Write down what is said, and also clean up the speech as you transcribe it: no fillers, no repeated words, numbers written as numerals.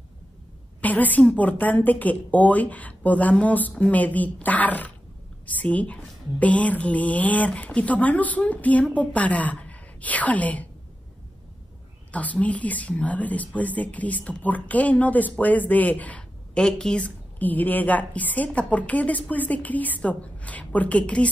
Pero es importante que hoy podamos meditar, ¿sí? Ver, leer y tomarnos un tiempo para, híjole, 2019 después de Cristo. ¿Por qué no después de X, Y y Z? ¿Por qué después de Cristo? Porque Cristo